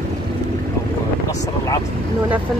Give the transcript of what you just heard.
أو قصر العطف. هنا في.